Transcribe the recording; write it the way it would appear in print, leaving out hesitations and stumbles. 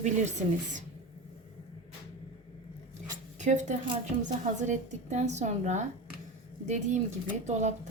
Bilirsiniz. Köfte harcımızı hazır ettikten sonra dediğim gibi dolapta.